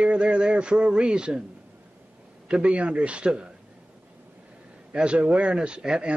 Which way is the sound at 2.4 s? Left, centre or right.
Centre.